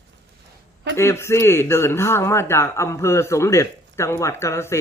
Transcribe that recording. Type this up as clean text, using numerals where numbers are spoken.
FC เดินทางมาจากอำเภอสมเด็จจังหวัดกาฬสินธุ์